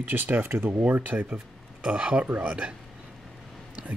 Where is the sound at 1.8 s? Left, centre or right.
Right.